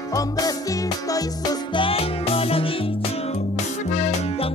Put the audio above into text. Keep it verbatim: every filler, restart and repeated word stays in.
Hombrecito y sostengo lo dicho.